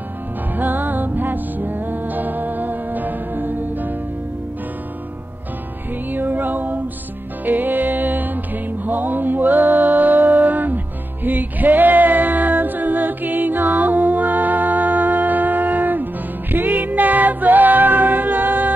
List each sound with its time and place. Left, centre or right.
0.6 s music: right
6.1 s music: right